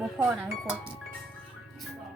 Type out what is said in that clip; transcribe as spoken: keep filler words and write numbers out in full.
บ่พอนะทุกคน